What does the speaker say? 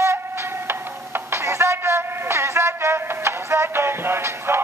Izete, izete, izete.